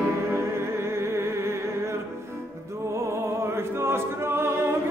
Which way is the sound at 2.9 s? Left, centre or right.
Right.